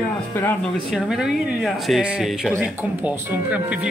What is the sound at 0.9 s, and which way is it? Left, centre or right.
Speech, centre.